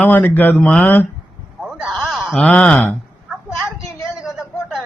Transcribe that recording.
గ్రామానికి కాదుమా. అవునా? ఆ. క్లారిటీ లేదు కదా.